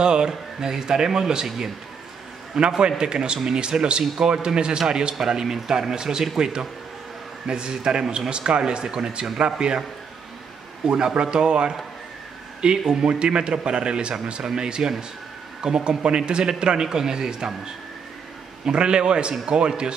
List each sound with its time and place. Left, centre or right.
0.0 s a man's voice: right
10.9 s a man's voice: right
12.7 s a man's voice: centre
13.0 s a man's voice: right
18.7 s a man's voice: right